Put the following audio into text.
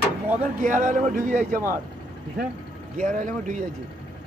Mobile gear অয়েলের মধ্যে ঢুকে যাচ্ছে আমার, গিয়ার অয়েলের মধ্যে ঢুকে যাচ্ছে।